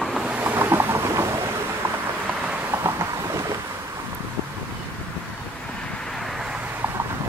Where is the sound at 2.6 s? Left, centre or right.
Right.